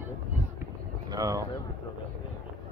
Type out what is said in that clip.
No.